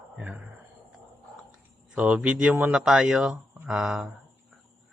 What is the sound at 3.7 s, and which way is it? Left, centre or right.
Speech, centre.